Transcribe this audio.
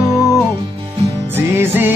Nziza.